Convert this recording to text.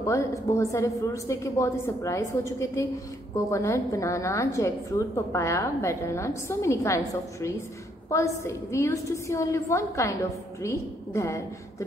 बहुत सारे फ्रूट्स देख के बहुत ही सरप्राइज हो चुके थे। Coconut, banana, jackfruit, papaya, betel nut, so many kinds of trees. Paul said, we used to see only one kind of tree there. The